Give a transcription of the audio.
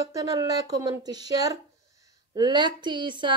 Joogtana like, comment, share, like-tiisa.